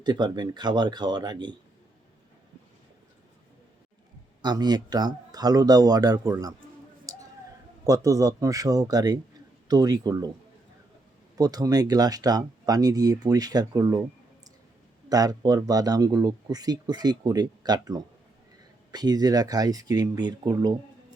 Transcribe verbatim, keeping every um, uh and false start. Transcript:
করতে পারবেন খাবার খাওয়ার আগে। আমি একটা ফালুদা অর্ডার করলাম। কত যত্ন সহকারে তৈরি করলো। প্রথমে গ্লাসটা পানি দিয়ে পরিষ্কার করলো, তারপর বাদামগুলো কুচি কুচি করে কাটলো, ফ্রিজে রাখা আইসক্রিম বের করলো।